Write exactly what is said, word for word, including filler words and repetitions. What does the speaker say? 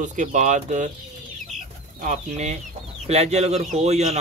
उसके बाद आपने फ्लैजल अगर हो या ना।